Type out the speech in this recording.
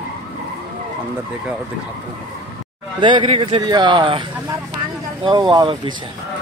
अंदर देखा और दिखाता हूँ। देख रही कचरिया ओ वाह पीछे।